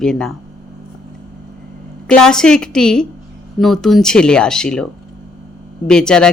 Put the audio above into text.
না। ক্লাসে একটি নতুন ছেলে আসিল। বেচারা।